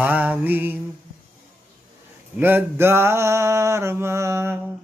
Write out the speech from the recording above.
Hangin nadarama.